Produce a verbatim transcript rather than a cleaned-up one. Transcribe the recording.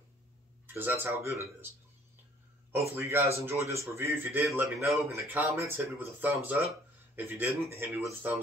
Because that's how good it is. Hopefully you guys enjoyed this review. If you did, let me know in the comments. Hit me with a thumbs up. If you didn't, hit me with a thumbs